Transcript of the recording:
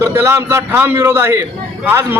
तर त्याला आमचा ठाम विरोध आहे. आज.